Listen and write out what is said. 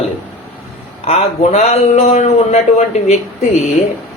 ఆ గుణాల్లో ఉన్నటువంటి వ్యక్తి.